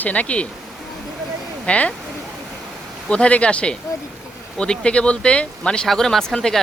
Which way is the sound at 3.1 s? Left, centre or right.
Centre.